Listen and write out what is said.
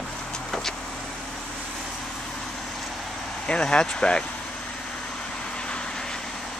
And a hatchback.